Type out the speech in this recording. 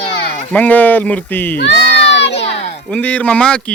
मंगल मूर्ती, उंदीर मामा की.